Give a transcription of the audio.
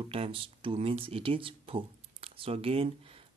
Times 2 means it is 4. So again